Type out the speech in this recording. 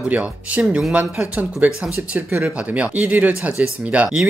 무려 16만 8,937표를 받으며 1위를 차지했습니다.